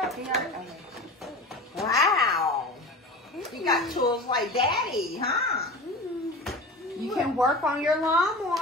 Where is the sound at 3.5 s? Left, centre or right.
Centre.